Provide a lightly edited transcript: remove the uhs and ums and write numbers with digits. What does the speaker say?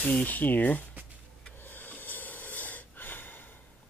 See here.